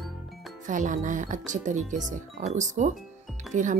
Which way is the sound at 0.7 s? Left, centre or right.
Right.